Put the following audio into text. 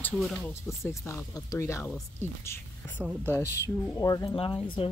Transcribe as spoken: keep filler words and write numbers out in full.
Two of those for six dollars or three dollars each. So the shoe organizer.